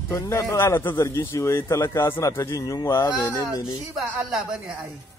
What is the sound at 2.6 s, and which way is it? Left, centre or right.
Speech, left.